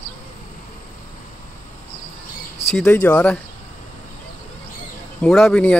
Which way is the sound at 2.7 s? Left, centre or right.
Centre.